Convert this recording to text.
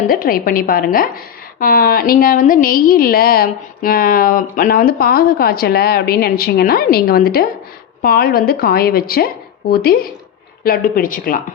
வந்து ட்ரை பண்ணி பாருங்கள். நீங்கள் வந்து நெய் இல்லை, நான் வந்து பாகு காய்ச்சலை அப்படின்னு நினச்சிங்கன்னா நீங்கள் வந்துட்டு பால் வந்து காய வச்சு ஊற்றி லட்டு பிடிச்சிக்கலாம்.